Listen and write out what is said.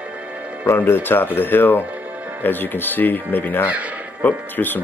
Run him to the top of the hill. As you can see, maybe not. Oh, threw some